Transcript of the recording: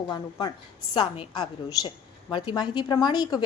હોવાનું પણ સામે આવી રહ્યું છે. મળતી માહિતી પ્રમાણે એક